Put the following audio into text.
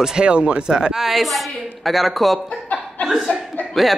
As hell, I'm going inside. Guys, I got a cup. We have